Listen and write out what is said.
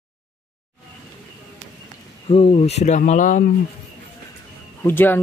Sudah malam, hujan.